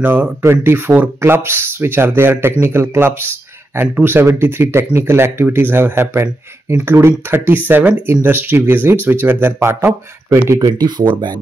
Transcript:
24 clubs which are there, technical clubs, and 273 technical activities have happened, including 37 industry visits which were there part of 2024 batch.